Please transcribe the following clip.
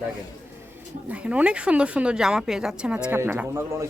দেখেন। দেখেন, অনেক সুন্দর সুন্দর জামা পেয়ে যাচ্ছেন আজকে আপনারা। ওড়নাগুলো অনেক।